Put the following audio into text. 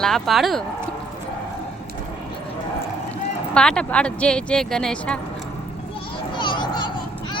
అలా పాడు, పాట పాడు. జై జై గణేష.